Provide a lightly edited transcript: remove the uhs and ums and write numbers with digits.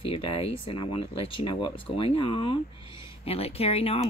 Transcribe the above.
Few days, and I wanted to let you know what was going on and let Carrie know I'm